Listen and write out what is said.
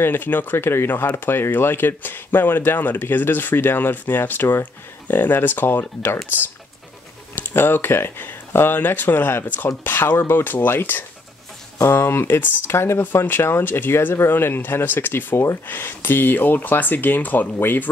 And if you know cricket or you know how to play it or you like it, you might want to download it because it is a free download from the App Store, and that is called Darts. Okay, next one that I have, it's called Powerboat Lite. It's kind of a fun challenge. If you guys ever own a Nintendo 64, the old classic game called Wave